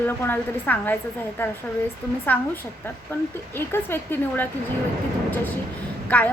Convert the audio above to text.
कोणाला तरी सांगायचंच आहे, तर अशा वेळेस तुम्ही सांगू शकतात. पण ती एकच व्यक्ती निवडा की जी व्यक्ती तुमच्याशी कायम.